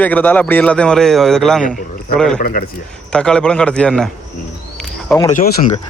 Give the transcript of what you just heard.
வைக்கிறதால அப்படி எல்லாத்தையும் ஒரே இதுக்கெல்லாம் ஒரே பழம் கடைசியா. தக்காளி பழம் கடைசியா என்ன? அவங்களோட சோசுங்க.